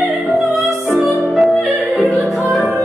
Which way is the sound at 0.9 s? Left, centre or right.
Centre.